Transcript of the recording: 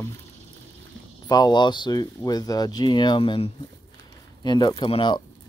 File a lawsuit with GM and end up coming out.